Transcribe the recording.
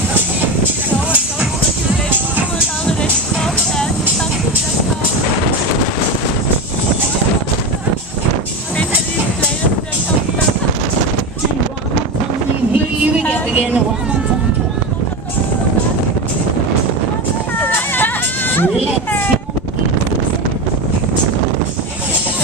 And one more time, here we go again, one more time. Let's go.